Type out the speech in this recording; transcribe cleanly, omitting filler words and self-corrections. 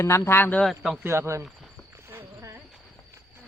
นำทางเด้อต้องเสือเพิ่น